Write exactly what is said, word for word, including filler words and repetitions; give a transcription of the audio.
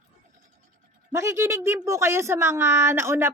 Makikinig din po kayo sa mga nauna.